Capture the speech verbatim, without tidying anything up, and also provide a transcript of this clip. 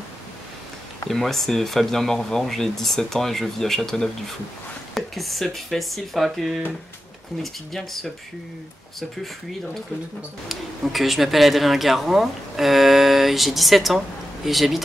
Et moi, c'est Fabien Morvan, j'ai dix-sept ans et je vis à Châteauneuf-du-Faou. Que ce soit plus facile, enfin que qu'on explique bien, que ce soit plus, qu'on soit plus fluide entre nous, quoi. Donc euh, je m'appelle Adrien Garand, euh, j'ai dix-sept ans et j'habite